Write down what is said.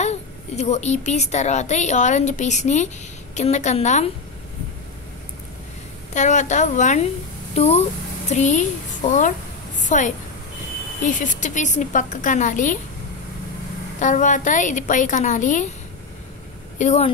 ఇదిగో ఈ పీస్ తర్వాత ఈ ఆరెంజ్ పీస్ని కింద కందాం. తర్వాత 1 2 3 4 5 ఈ ఫిఫ్త్ పీస్ని పక్క కనాలి. తర్వాత ఇది పై కనాలి. ఇదిగోండి.